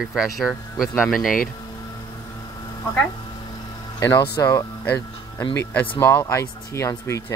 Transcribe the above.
Refresher with lemonade. Okay. And also a small iced tea unsweetened.